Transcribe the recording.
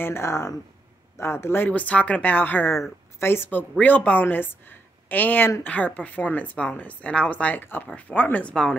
And the lady was talking about her Facebook reel bonus and her performance bonus. And I was like, a performance bonus?